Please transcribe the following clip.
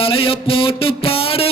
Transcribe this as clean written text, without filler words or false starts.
அலைய போட்டு பாடு.